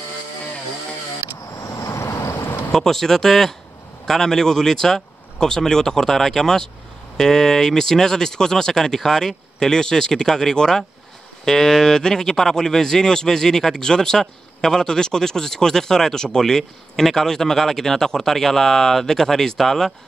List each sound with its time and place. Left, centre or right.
2.1 s vehicle: left
2.7 s speech: centre